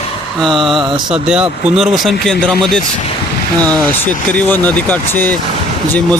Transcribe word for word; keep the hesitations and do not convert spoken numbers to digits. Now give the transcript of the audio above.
अ, सध्या पुनर्वसन केंद्रामध्येच अ, शेतकरी व नदीकाठचे जे मजूर.